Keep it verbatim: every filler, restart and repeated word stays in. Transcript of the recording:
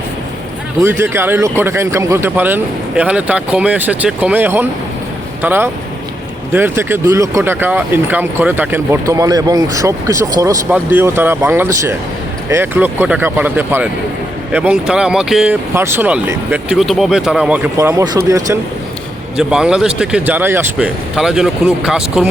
দুই থেকে আড়াই লক্ষ টাকা ইনকাম করতে পারেন। এখানে তা কমে এসেছে, কমে এখন তারা দেড় থেকে দুই লক্ষ টাকা ইনকাম করে থাকেন বর্তমানে, এবং সব কিছু খরচ বাদ দিয়েও তারা বাংলাদেশে এক লক্ষ টাকা পাঠাতে পারেন। এবং তারা আমাকে পার্সোনালি, ব্যক্তিগতভাবে তারা আমাকে পরামর্শ দিয়েছেন যে বাংলাদেশ থেকে যারাই আসবে তারা যেন কোনো কাজকর্ম।